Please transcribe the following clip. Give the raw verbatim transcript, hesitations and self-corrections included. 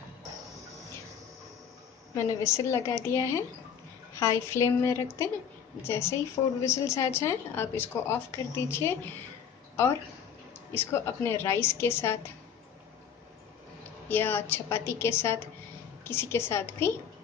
मैंने विसल लगा दिया है, हाई फ्लेम में रखते हैं। जैसे ही फोर विसल्स आ जाएं आप इसको ऑफ कर दीजिए और इसको अपने राइस के साथ या चपाती के साथ, किसी के साथ भी।